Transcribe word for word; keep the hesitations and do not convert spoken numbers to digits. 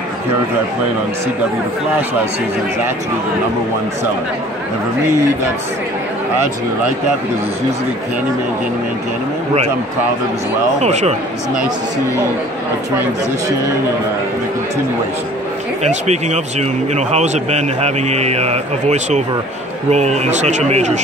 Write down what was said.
The character I played on C W The Flash last season is actually the number one seller. And for me, that's, I actually like that because it's usually Candyman, Candyman, Candyman, which Right. I'm proud of as well. Oh, sure. It's nice to see a transition and a, and a continuation. And speaking of Zoom, you know, how has it been having a, uh, a voiceover role in such a major